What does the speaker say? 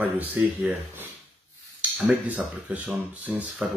You see here, I make this application since February.